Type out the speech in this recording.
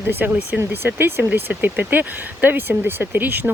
Досягли 70, 75 та 80-річного.